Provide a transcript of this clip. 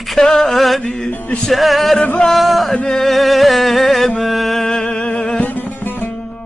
Kanî şervanê min.